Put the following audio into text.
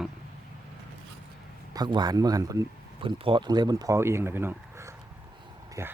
ผักหวานเมื่อหันเพิ่นเพาะตรงไหนเพิ่นเพาะเองนะพี่น้อง เพีย